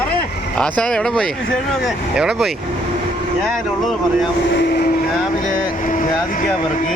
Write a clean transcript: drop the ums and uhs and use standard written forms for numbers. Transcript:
ആശാൻ എവിടെ പോയി? എവിടെ പോയി? ഞാനുള്ളത് പറയാം. രാവിലെ ജാതിക്ക പെറുക്കി.